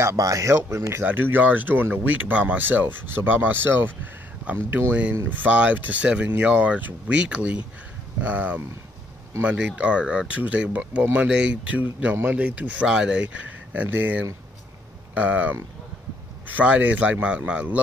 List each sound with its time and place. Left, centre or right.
0.0 s speech: right
1.0 s speech: right
5.4 s speech: right
13.4 s speech: right